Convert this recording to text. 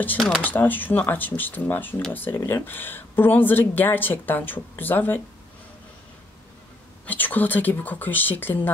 Açılmamış daha. Şunu açmıştım ben. Şunu gösterebilirim. Bronzer'ı gerçekten çok güzel ve çikolata gibi kokuyor şeklinden.